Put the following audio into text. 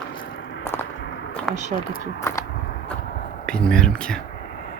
Aşağıdaki. Bilmiyorum ki.